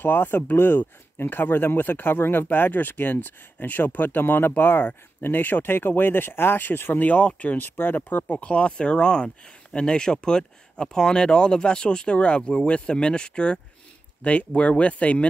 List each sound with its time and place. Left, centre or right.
0.0 s speech: left
2.5 s speech: left
7.0 s speech: left
7.5 s speech: left
8.4 s speech: left
14.2 s speech: left